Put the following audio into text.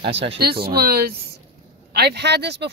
That's actually This cool. was, I've had this before.